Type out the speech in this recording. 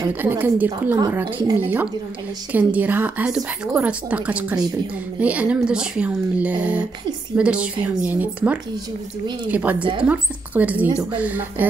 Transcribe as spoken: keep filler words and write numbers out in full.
أنا كندير كل مرة كمية كنديرها، هادو بحال كرات الطاقة تقريبا، غير أنا ما درتش فيهم ما درتش فيهم يعني التمر. كيبغى تزيد التمر فتقدر تزيدو.